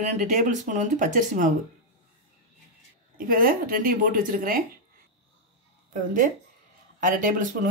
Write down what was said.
2 table spoon வந்து பச்சரிசி மாவு. இப்போ இதை ரெண்டையும் போட்டு வச்சுருக்கிறேன். இப்போ வந்து அரை டேபிள் ஸ்பூன்.